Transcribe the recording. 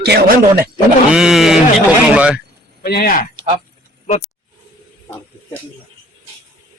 แกะออกมาโดนเนี่ย ตกลงเลย เป็นไงอ่ะ ครับ รถ